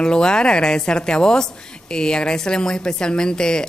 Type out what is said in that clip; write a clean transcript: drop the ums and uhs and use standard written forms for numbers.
Lugar, agradecerte a vos, agradecerle muy especialmente